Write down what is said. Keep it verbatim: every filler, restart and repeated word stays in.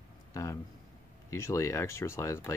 Um, usually exercise by.